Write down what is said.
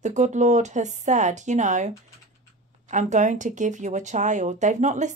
The good Lord has said, you know, I'm going to give you a child. They've not listened.